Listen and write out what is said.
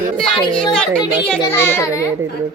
Time പാസിന് അങ്ങനെ കുറേ നേരം ഇരുന്നു.